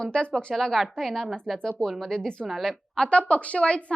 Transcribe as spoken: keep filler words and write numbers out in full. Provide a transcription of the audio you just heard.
कोणत्याच पक्षाला गाठता येणार नसल्याचं पोलमध्ये दिसून आलंय. आता पक्षवाईज.